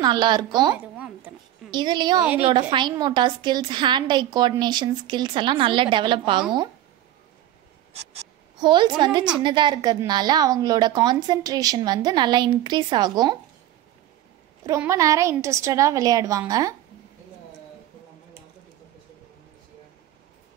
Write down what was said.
நல்லாயிருக்கும். மெதுவாக அமுத்தணும். இதுலேயும் அவங்களோட fine motor skills, hand eye coordination skills எல்லாம் நல்லா டெவலப் ஆகும். ஹோல்ஸ் வந்து சின்னதாக இருக்கிறதுனால அவங்களோட கான்சன்ட்ரேஷன் வந்து நல்லா இன்க்ரீஸ் ஆகும். ரொம்ப நேரம் இன்ட்ரெஸ்டடாக விளையாடுவாங்க.